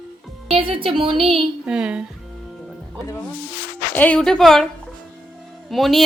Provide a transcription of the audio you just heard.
এসেছে মনি। হ্যাঁ, এই উঠে পড়, মনি।